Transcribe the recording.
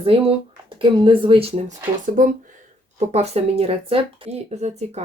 Зиму таким незвичним способом. Попався мені рецепт і зацікавив.